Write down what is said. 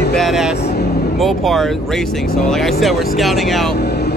Badass Mopar racing. So like I said, we're scouting out.